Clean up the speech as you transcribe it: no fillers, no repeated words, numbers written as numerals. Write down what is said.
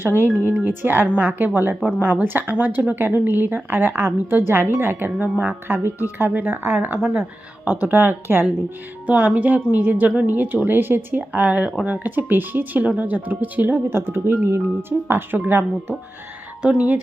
সঙ্গেই নিয়ে নিয়েছি। আর মাকে বলার পর মা বলছে আমার জন্য কেন নিলি না? আর আমি তো জানি না, কেননা মা খাবে কি খাবে না, আর আমার না অতটা খেয়াল নেই। তো আমি যাই হোক নিজের জন্য নিয়ে চলে এসেছি। আর ওনার কাছে বেশি ছিল না, যতটুকু ছিল আমি ততটুকুই নিয়ে নিয়েছি, 500 গ্রাম মতো। তো নিয়ে।